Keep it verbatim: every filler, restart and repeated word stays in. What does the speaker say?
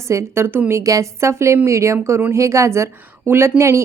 असेल तर तुम्ही गॅसचा फ्लेम मीडियम करून हे गाजर उलटण्याने.